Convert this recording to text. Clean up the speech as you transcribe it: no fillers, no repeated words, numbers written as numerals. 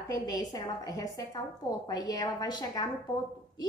A tendência é ela ressecar um pouco, aí ela vai chegar no ponto.